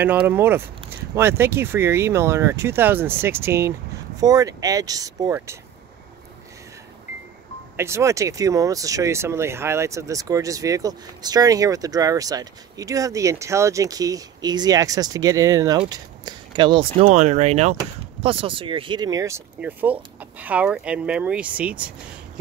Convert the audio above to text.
Automotive. I want to thank you for your email on our 2016 Ford Edge Sport. I just want to take a few moments to show you some of the highlights of this gorgeous vehicle, starting here with the driver's side. You do have the intelligent key, easy access to get in and out. Got a little snow on it right now. Plus also your heated mirrors, your full power and memory seats.